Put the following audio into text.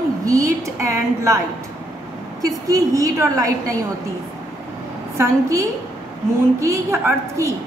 Heat and light. किसकी heat और light नहीं होती? सन की, मून की या अर्थ की?